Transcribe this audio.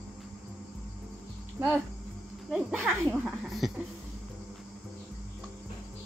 មើលលេងដែរមក។